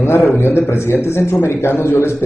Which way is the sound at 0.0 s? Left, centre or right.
Left.